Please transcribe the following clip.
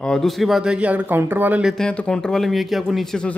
और दूसरी बात है कि अगर काउंटर वाले लेते हैं तो काउंटर वाले में ये कि आपको नीचे सबसे